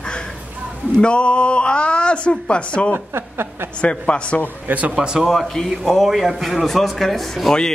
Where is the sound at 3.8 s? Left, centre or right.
Left.